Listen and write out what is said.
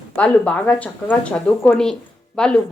వాళ్ళు బాగా చక్కగా చదువుకొని వాళ్ళు.